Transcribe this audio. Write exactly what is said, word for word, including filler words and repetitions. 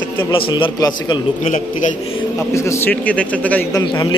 सकते हैं, बड़ा सुंदर क्लासिकल लुक में लगती है। आप इसके सीट की देख सकते हैं, एकदम फैमिली।